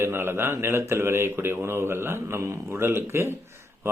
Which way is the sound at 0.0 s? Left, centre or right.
Right.